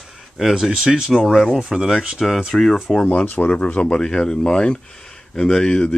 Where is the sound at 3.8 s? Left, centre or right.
Centre.